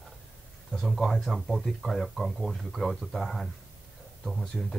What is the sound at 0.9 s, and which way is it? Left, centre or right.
Speech, centre.